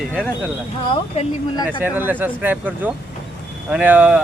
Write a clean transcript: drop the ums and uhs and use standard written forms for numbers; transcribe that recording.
હે ને સરલા? હા, પહેલી મુલાકાત. અને ચેનલને સબસ્ક્રાઇબ કરજો અને.